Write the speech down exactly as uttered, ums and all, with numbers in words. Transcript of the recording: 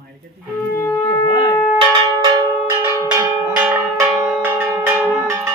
মায়ের কাছে কিছু বলতে হয়।